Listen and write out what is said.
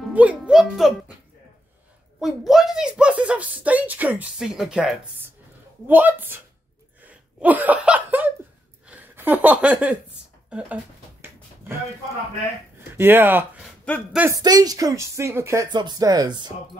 Wait, what the? Wait, why do these buses have stagecoach seat moquettes? What? What? What? You having fun up there? Yeah. The stagecoach seat moquettes upstairs.